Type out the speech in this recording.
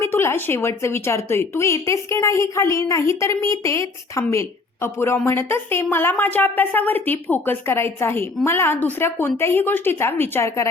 मी तुला शेवटचं विचारतोय, तू येतेस की नाही खाली? नाही तर मी इथेच थांबेल. अपूर्वा म्हणत असते, मला माझ्या अभ्यासावरती फोकस करायचा आहे, मला दुसऱ्या कोणत्याही गोष्टीचा विचार करायचा.